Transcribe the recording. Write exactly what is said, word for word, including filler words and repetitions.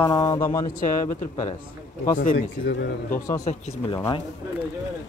Adama necha bitirib berasiz? Последний. to'qson sakkiz million, ay.